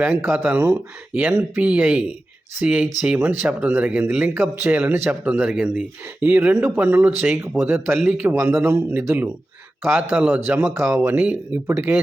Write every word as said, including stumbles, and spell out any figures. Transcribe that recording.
Bank ఖాతాను NPI CI చేయమని చెప్పడం జరిగింది. లింకప్ చేయాలని చెప్పడం జరిగింది. ఈ రెండు పనులు చేయకపోతే తల్లికి వందనం నిధులు ఖాతాలో జమ కావని ఇప్పటికే.